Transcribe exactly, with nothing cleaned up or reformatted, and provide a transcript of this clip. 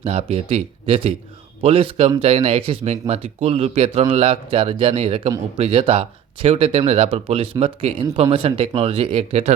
આપી હતી. જેથી પોલીસ કર્મચારીના એક્સિસ બેંકમાંથી કુલ રૂપિયા ત્રણ લાખ ચાર હજારની રકમ ઉપડી જતા છેવટે તેમણે રાપર પોલીસ મથકે information technology act હેઠળ.